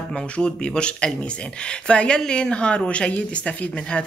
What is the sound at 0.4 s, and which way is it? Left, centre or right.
Speech, left.